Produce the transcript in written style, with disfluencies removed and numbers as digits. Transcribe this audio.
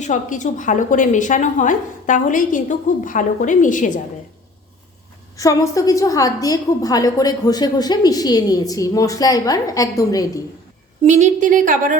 সব কিছু ভালো করে মেশানো হয় তাহলেই কিন্তু খুব ভালো করে মিশে যাবে। সমস্ত কিছু হাত দিয়ে খুব ভালো করে ঘষে ঘষে মিশিয়ে নিয়েছি। মশলা এবার একদম রেডি। মিনিট তিনেক আবারও।